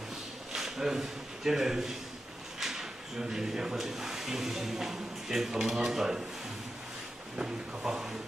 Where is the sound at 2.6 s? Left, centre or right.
Centre.